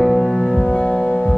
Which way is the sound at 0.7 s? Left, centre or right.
Centre.